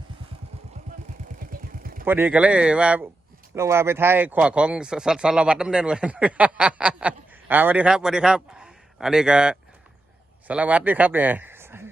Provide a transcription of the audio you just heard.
พอดีก็เลยว่า เราว่าไปไทยขวาของสารวัตรน้ำแน่นไว้ สวัสดีครับสวัสดีครับ อันนี้ก็ สารวัตรนี่ครับเนี่ย